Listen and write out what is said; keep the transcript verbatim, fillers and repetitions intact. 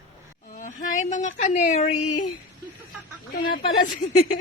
Oh, hi mga canary! Ito nga pala si